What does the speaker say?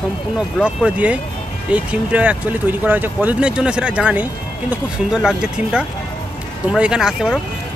সম্পূর্ণ ব্লক করে দিয়ে এই থিমটা অ্যাকচুয়ালি তৈরি করা হয়েছে। কতদিনের জন্য সেটা জানা নেই, কিন্তু খুব সুন্দর লাগছে থিমটা। তোমরা এখানে আসতে পারো।